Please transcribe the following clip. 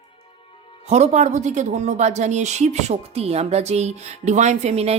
হরপার্বতীকে ধন্যবাদ জানিয়ে শিব শক্তি, আমরা যেই ডিভাইন ফেমিনাইন।